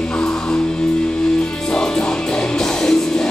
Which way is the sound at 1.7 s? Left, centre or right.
Centre.